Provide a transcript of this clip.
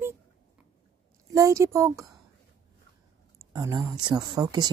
Ladybug. Oh no, it's not focusing.